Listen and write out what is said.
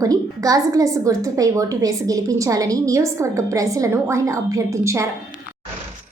గాజు గ్లాసు గుర్తుపై ఓటు వేసి గెలిపించాలని నియోజకవర్గ ప్రజలను ఆయన అభ్యర్థించారు.